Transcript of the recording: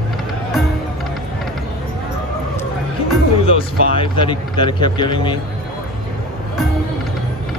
Can you believe those 5 that it kept giving me?